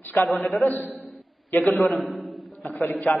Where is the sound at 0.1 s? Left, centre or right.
Left.